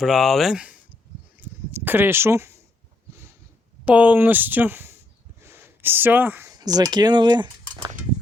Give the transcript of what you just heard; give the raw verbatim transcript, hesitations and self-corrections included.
Брали кришу повністю. Все, закинули.